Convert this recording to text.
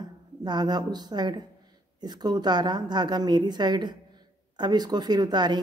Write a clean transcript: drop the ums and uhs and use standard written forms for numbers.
धागा उस साइड, इसको उतारा, धागा मेरी साइड। अब इसको फिर उतारेंगे।